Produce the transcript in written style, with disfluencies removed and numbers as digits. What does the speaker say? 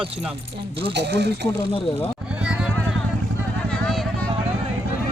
వచ్చినాము. ఇప్పుడు డబ్బులు తీసుకుంటారు అన్నారు కదా.